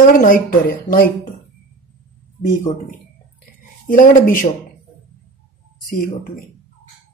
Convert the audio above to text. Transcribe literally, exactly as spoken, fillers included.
ඊළඟට night වරයා, night B කොටුවේ. ඊළඟට bishop C කොටුවේ.